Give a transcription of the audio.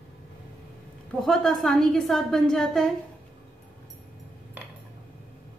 बहुत आसानी के साथ बन जाता है।